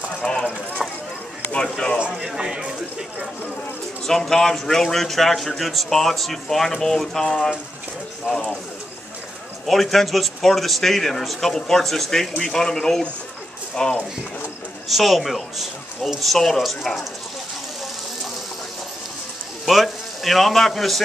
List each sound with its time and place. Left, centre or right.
0.2 s a man's voice: centre
0.8 s a sound: centre
1.5 s speech: centre
2.0 s speech: centre
4.0 s a man's voice: centre
9.7 s a man's voice: centre
14.9 s a man's voice: centre
19.6 s speech: centre